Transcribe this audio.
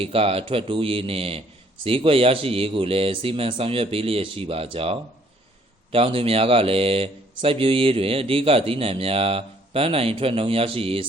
ကအထွက်တိုးရေးနှင့် ဈေးကွက်ရရှိရေးကိုလည်း စီမံဆောင်ရွက်ပေးလျက်ရှိပါကြောင်း၊ တောင်သူများကလည်း စိုက်ပျိုးရေးတွင် အဓိကသီးနှံများ ပန်းတိုင်ထွက်နှုန်းရရှိရေး။